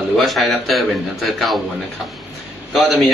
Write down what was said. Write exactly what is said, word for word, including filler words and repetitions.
หรือว่าใช้อะแดปเตอร์เป็นอะแดปเตอร์เก้าโวลต์นะครับ ก็จะมี